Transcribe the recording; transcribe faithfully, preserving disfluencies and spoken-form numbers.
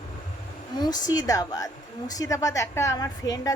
মুর্শিদাবাদ মুর্শিদাবাদ একটা আমার ফ্রেন্ড।